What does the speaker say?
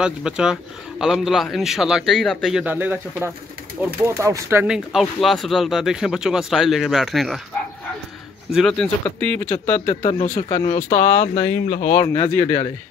बच्चा अल्हम्दुलिल्लाह इंशाअल्लाह कई रातें ये डालेगा चपड़ा और बहुत outstanding out class result है। देखें बच्चों का स्टाइल लेके बैठने का। 0331 75 73 991 उस्ताद नईम लाहौर न्याजी अड्डे वाले।